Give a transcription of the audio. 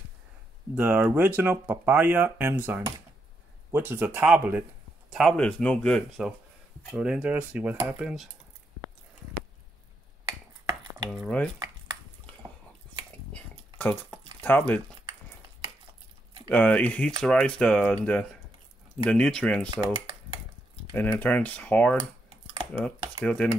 The original papaya enzyme, which is a tablet. Tablet is no good, so throw it in there, see what happens. All right, because tablet, it heats the nutrients, so, and it turns hard. Oh, still didn't.